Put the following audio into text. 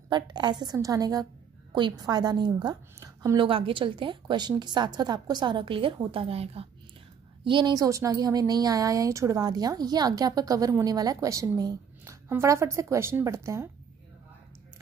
But ऐसे समझाने का कोई फ़ायदा नहीं होगा। हम लोग आगे चलते हैं, क्वेश्चन के साथ साथ आपको सारा क्लियर होता जाएगा। ये नहीं सोचना कि हमें नहीं आया या ये छुड़वा दिया, ये आगे आपका कवर होने वाला है क्वेश्चन में ही। हम फटाफट से क्वेश्चन पढ़ते हैं।